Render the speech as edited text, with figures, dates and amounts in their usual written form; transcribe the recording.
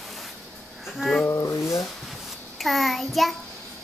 Gloria. Kaya.